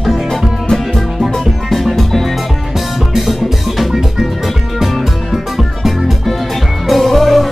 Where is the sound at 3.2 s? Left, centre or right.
Centre.